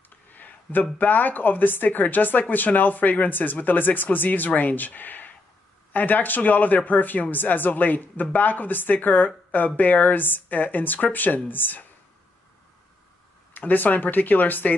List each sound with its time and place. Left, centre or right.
0.3 s speech: left
13.5 s speech: left